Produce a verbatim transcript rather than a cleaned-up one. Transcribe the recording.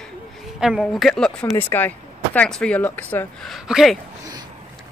And we'll get luck from this guy. Thanks for your luck, sir. Okay.